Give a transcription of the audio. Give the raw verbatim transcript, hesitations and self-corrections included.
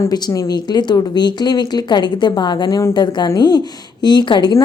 అనిపించింది. Weekly two weekly weekly కడిగితే బాగానే ఉంటుంది, కానీ ఈ కడిగిన.